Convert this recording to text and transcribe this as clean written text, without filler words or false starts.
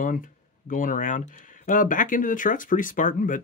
Going around. Back into the truck's pretty Spartan, but